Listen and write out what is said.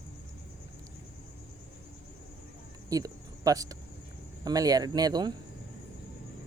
ಇದು ಫಸ್ಟ್. ಆಮೇಲೆ ಎರಡನೇದು.